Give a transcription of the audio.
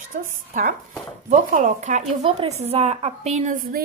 Tá? Vou colocar, eu vou precisar apenas de